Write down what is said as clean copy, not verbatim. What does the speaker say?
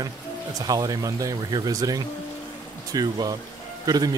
It's a holiday Monday. We're here visiting to go to the